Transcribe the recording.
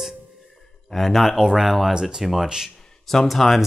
And not overanalyze it too much. Sometimes